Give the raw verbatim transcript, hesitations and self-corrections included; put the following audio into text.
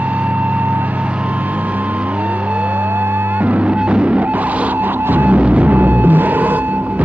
(no speech)